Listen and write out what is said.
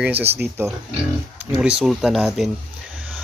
Experiences dito, yung resulta natin.